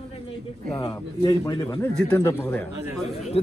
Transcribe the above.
यही मैले भने जितेन्द्र पोखरेल।